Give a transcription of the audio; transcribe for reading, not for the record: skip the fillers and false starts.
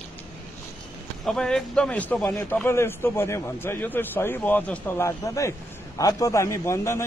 तपाईँ एकदम यस्तो भन्यो, तपाईँले यस्तो भन्यो भन्छ, यो चाहिँ सही भयो जस्तो लाग्दैन है। हातपात हामी भन्दैन।